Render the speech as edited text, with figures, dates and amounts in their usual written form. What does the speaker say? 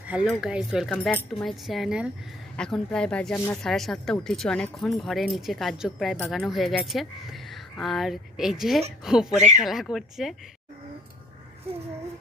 Hello guys, welcome back to my channel. এখন প্রায় বাজে আপনার 7:30, উঠেছি অনেকক্ষণ, ঘরে নিচে কার্য প্রায় বাগানো হয়ে গেছে। আর এই যে উপরে খেলা করছে।